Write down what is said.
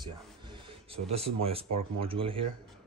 Yeah, so this is my Spark module here.